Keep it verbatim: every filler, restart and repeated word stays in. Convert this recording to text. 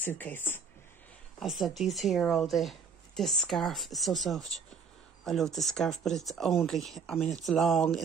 Suitcase. I said these here, all the, this scarf is so soft. I love the scarf, but it's only, I mean, it's long.